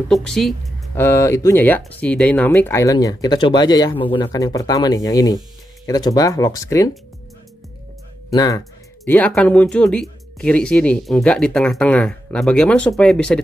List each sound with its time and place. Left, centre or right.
0.1 s speech: centre
8.3 s speech: centre